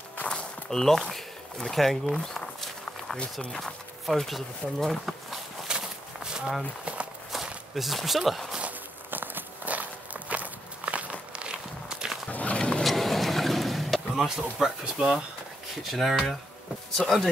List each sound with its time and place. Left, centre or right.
0.3 s speech: centre
2.1 s a sound: centre
3.5 s speech: centre
5.7 s a sound: centre
6.8 s walk: right
7.7 s speech: centre
8.6 s walk: right; by 12.1 s centre
12.3 s horse: left
12.5 s vehicle: centre
12.8 s vehicle: centre
14.1 s speech: centre
15.0 s speech: right
15.8 s speech: centre
16.9 s speech: centre